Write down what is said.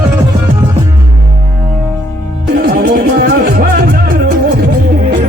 આવો મારા.